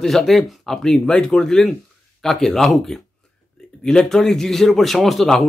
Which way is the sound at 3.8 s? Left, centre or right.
Centre.